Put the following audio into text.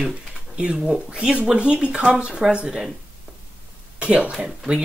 He's when he becomes president, kill him. Like,